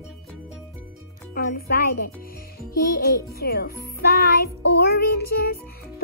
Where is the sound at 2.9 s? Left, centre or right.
Left.